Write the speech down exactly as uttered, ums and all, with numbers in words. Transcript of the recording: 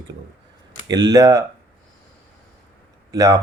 എല്ലാ ലാഭ.